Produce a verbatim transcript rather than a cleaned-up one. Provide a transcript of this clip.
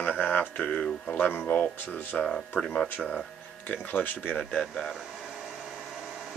And a half to eleven volts is uh, pretty much uh, getting close to being a dead battery.